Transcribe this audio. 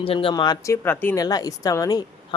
పింఛన్గా మార్చి ప్రతి నెల ఇస్తామని.